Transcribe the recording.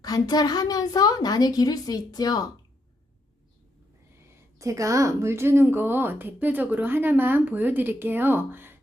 관찰하면서 난을 기를 수 있죠. 제가 물 주는 거 대표적으로 하나만 보여드릴게요.